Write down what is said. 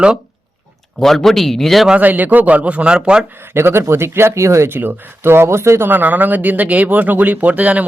গল্পটি নিজের ভাষায় লেখো। গল্প শোনার পর লেখকের প্রতিক্রিয়া কী হয়েছিল? তো অবশ্যই তোমরা নানা রঙের দিন থেকে এই প্রশ্নগুলি পড়তে জানে।